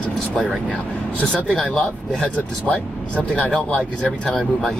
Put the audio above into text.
Display right now. So something I love, the heads-up display. Something I don't like is every time I move my